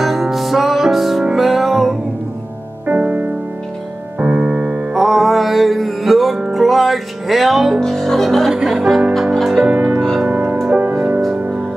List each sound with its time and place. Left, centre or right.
0.0 s music: centre
2.9 s music: right
4.9 s music: centre
7.8 s music: centre
9.7 s music: right